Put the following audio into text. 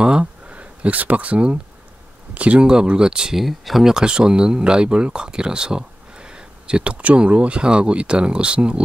엑스박스는 기름과 물같이 협력할 수 없는 라이벌 관계라서 이제 독점으로 향하고 있다는 것은.